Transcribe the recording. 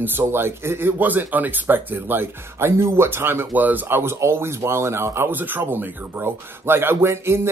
So like, it wasn't unexpected. Like, I knew what time it was. I was always wilding out. I was a troublemaker, bro. Like, I went in